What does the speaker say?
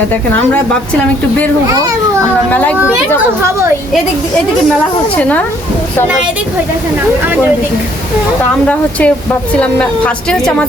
দেখেন আমরা ভাবছিলাম একটু বের হবো, আমরা মেলায় ঘুরতে যাবো। এদিকে মেলা হচ্ছে না, না এদিক হইতাছে না, আমাদের ওদিক। তো আমরা হচ্ছে ভাবছিলাম ফার্স্টে হচ্ছে আমাদের।